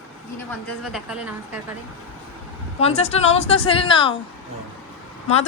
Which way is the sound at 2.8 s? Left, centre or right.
Centre.